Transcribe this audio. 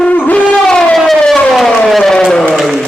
Gol!